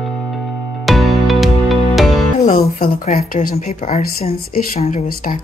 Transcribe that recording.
Hello, fellow crafters and paper artisans. It's Sharndre with Stock